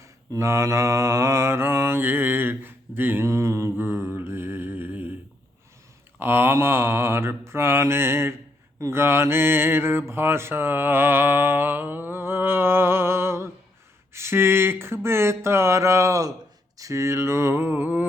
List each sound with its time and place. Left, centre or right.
0.3 s mantra: right
3.2 s mantra: right
6.1 s mantra: right